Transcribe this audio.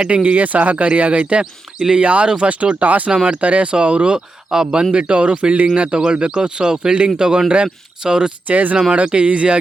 ಬ್ಯಾಟಿಂಗಿಗೆ ಸಹಕಾರಿಯಾಗೈತೆ. ಇಲ್ಲಿ ಯಾರು ಫಸ್ಟು ಟಾಸ್ನ ಮಾಡ್ತಾರೆ, ಸೊ ಅವರು ಬಂದುಬಿಟ್ಟು ಅವರು ಫೀಲ್ಡಿಂಗ್ನ ತೊಗೊಳ್ಬೇಕು. ಸೊ ಫೀಲ್ಡಿಂಗ್ ತೊಗೊಂಡ್ರೆ, ಸೊ ಅವರು ಚೇಸ್ನ ಮಾಡೋಕ್ಕೆ ಈಸಿಯಾಗಿ.